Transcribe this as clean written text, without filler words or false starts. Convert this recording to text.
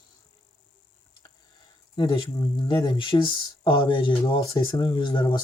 Ne demişiz? ABC doğal sayısının yüzler.